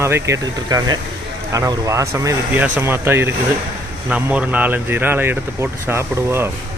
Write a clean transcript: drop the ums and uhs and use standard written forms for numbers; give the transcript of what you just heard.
கேட்டுக்கிட்டு இருக்காங்க. ஆனால் ஒரு வாசமே வித்தியாசமாக தான் இருக்குது. நம்ம ஒரு 4-5 இறாலை எடுத்து போட்டு சாப்பிடுவோம்.